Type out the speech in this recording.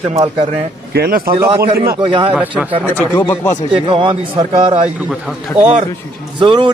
इस्तेमाल कर रहे हैं, दिला कर इनको यहाँ इलेक्शन करने पड़ेंगे। एक अवामी सरकार आएगी और जरूर।